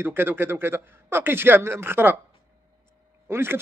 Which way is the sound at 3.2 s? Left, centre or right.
Right.